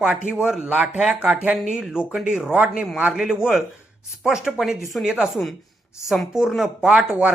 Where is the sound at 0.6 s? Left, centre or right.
Right; by 5.2 s centre.